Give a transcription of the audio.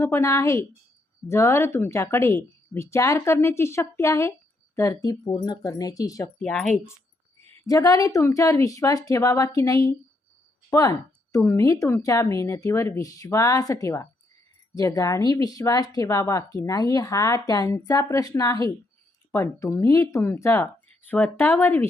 पण आहे. जर तुमच्याकडे विचार करण्याची शक्ती आहे तर ती पूर्ण करण्याची शक्ती आहेच. जगाने तुमच्यावर विश्वास ठेवावा की नाही, पण तुम्ही तुमच्या मेहनतीवर विश्वास ठेवा. जगाने विश्वास ठेवावा की नाही हा त्यांचा प्रश्न आहे, पण तुम्ही तुमचा स्वतःवर.